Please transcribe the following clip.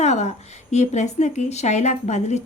ఈ ప్రశ్నకి షైలాక్ బదులు.